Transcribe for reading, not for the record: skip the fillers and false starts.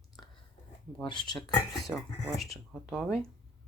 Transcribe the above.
Борщик, все, борщик готовий.